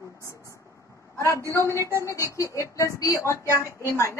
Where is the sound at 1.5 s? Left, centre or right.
Left.